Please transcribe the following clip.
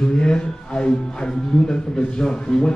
Julianne, I knew them from the jump. We went.